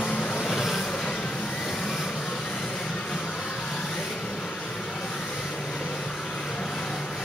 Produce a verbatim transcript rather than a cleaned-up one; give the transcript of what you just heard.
(no speech)